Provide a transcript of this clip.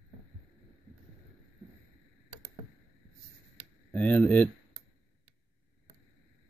And it